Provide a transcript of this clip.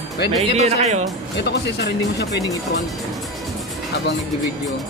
Pwede, May idea na kayo. Ito kasi sir, hindi mo siya pwedeng i-front habang nagbi-video.